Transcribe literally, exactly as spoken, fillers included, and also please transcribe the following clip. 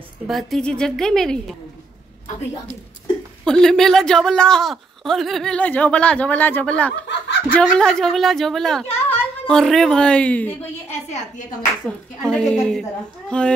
भतीजी जग गई मेरी। आ गई आ गई। ओले मेला जबला, ओले मेला जबला जबला जबला जबला जबला जबला। अरे भाई देखो ये ऐसे आती है कमरे से उठ के अंडरटेकर की तरह। हाय।